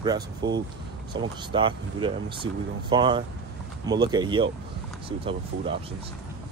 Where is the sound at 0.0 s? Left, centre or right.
Centre.